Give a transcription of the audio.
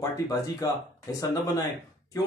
Party बाजी का हिस्सा न बनाएं। क्यों?